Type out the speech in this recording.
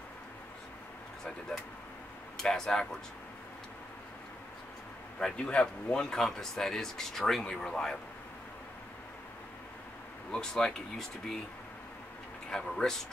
Because I did that bassbackwards. But I do have one compass that is extremely reliable. It looks like it used to be, I have a wrist